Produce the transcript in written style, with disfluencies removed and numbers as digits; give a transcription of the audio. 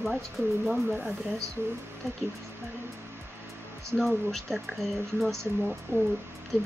Батькові, номер, адресу та кількість балів. Знову ж таки вносимо у.